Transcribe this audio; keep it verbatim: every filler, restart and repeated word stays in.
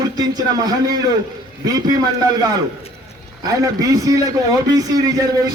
గుర్తించిన మహనీయుడు బీపీ మండల్ గారు. ఆయన బీసీలకు ఓబీసీ రిజర్వేషన్.